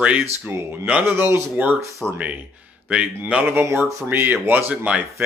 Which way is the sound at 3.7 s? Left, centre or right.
Right.